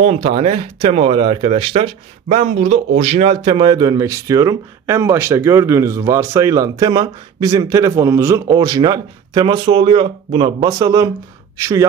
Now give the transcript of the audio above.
10 tane tema var arkadaşlar. Ben burada orijinal temaya dönmek istiyorum. En başta gördüğünüz varsayılan tema bizim telefonumuzun orijinal teması oluyor. Buna basalım. Şu